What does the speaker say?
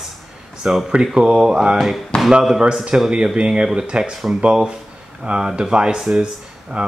So pretty cool. I love the versatility of being able to text from both devices.